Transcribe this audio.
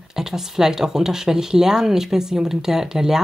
Etwas vielleicht auch unterschwellig lernen. Ich bin jetzt nicht unbedingt der